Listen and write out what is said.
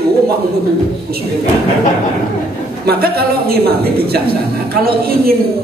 Oh, makmum khusyuk. Maka kalau ngimami bijaksana, kalau ingin.